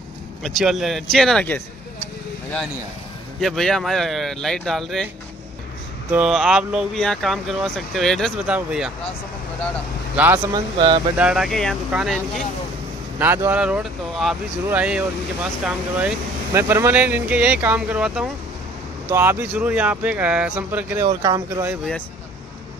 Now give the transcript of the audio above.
अच्छी वाली अच्छी है ना राकेश? मजा नहीं आया। ये भैया हमारे लाइट डाल रहे हैं, तो आप लोग भी यहाँ काम करवा सकते हो। एड्रेस बताओ भैया। राजसमंद बडाड़ा के यहाँ दुकान है इनकी, नाथद्वारा रोड। तो आप भी ज़रूर आइए और इनके पास काम करवाइए। मैं परमानेंट इनके यही काम करवाता हूँ, तो आप भी ज़रूर यहाँ पे संपर्क करें और काम करवाइए भैया से।